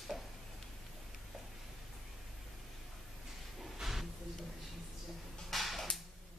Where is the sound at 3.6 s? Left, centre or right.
Centre.